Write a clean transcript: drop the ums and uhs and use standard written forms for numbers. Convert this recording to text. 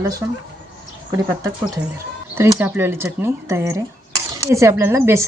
लसूण, कढीपत्ता, कोथिंबीर. तर इथे आपल्याला चटणी तयार आहे. इथे आपल्याला बेसन.